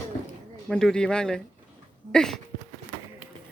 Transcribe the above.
มันดูดีมากเลย